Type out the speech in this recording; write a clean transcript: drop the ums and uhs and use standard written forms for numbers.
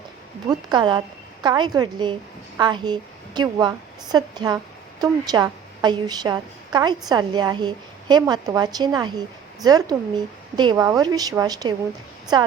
भूतकाळात काय घडले आहे किंवा सध्या तुमच्या आयुष्यात काय चालले आहे हे महत्त्वाचे नाही. जर तुम्ही देवावर विश्वास ठेवून.